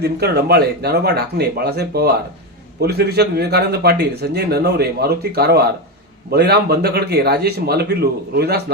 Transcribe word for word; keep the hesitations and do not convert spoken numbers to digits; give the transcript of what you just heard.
Dinkar Dambale, Dnyanoba Dhakane, Balasaheb Pawar, police निरीक्षक विवेकानंद पाटील, संजय ननवरे, मारुती कारवार, बळीराम बंदखडके, राजेश मालपिल्लू, रोहिदास.